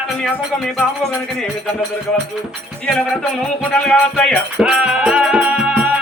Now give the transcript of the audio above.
మీ అవ్వకు మీ బాబు కనుక ఏమి దండ దొరకవచ్చు. ఇలా వ్రతం నోముకుంటాను కావచ్చు అయ్యా.